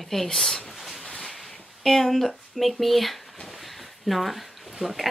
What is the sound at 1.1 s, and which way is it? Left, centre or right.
Boat, centre.